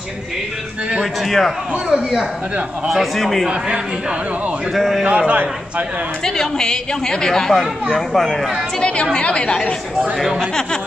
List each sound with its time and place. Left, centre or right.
1.2 s speech: centre
3.0 s speech: centre
3.4 s speech: right
4.7 s speech: centre
5.0 s a man's voice: right
6.2 s a woman's voice: centre
8.7 s speech: left
10.1 s speech: centre
10.4 s a woman's voice: centre